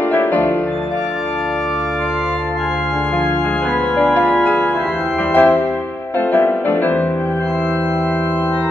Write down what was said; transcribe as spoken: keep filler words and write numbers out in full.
(no speech)